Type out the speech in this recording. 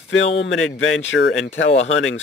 Film an adventure and tell a hunting